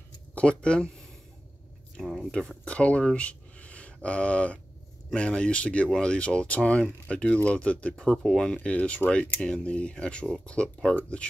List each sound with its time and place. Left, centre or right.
0.3 s speech: centre
2.0 s a sound: centre
2.3 s speech: centre
8.5 s speech: centre